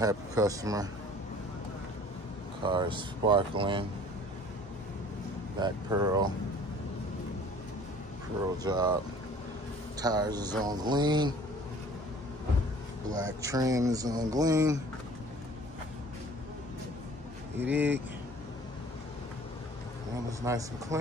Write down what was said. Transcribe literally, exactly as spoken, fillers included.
Happy customer. Car is sparkling. Back pearl. Pearl job. Tires is on gleam. Black trim is on gleam. You dig? Windows nice and clean.